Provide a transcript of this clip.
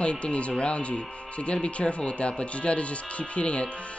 Plane thingies around you. So you gotta be careful with that, but you gotta just keep hitting it.